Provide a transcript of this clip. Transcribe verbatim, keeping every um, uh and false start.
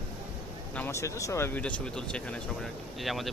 নামাজ শেষে সবাই ভিডিও ছবি তুলছে এখানে সবাই আর কি। যে আমাদের।